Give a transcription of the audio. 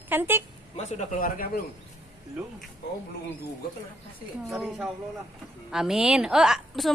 Cantik. Mas sudah keluarga belum? Belum. Oh, belum juga, kenapa sih? Tapi insya Allah lah. Amin. Oh.